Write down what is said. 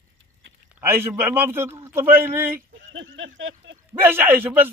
عايش بعمامة الطفيلي. ليش عايش بس؟